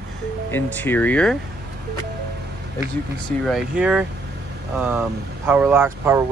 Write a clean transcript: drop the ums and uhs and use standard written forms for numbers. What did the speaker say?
Interior, as you can see right here, power locks, power